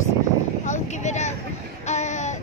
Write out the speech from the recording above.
I'll give it a